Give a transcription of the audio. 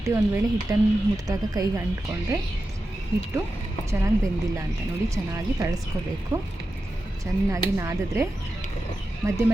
ಒಂದು ವೇಳೆ ಹಿಟ್ಟನ್ನು ಮುಟ್ಟಿದಾಗ ಕೈಗೆ ಅಂಟ್ಕೊಂಡ್ರೆ ಹಿಟ್ಟು ಚೆನ್ನಾಗಿ ಬೆಂದಿಲ್ಲ ಅಂತ. ನೋಡಿ, ಚೆನ್ನಾಗಿ ತಳಸ್ಕೋಬೇಕು. ಚೆನ್ನಾಗಿ ನಾದಿದ್ರೆ ಮಧ್ಯೆ.